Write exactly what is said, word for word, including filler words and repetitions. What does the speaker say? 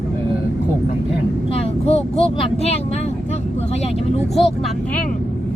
เอ่อโคกน้ำแท่ง ใช่โคกโคกหนำแท่งนะ ถ้าเผื่อใครอยากจะไปรู้โคกหนำแท่ง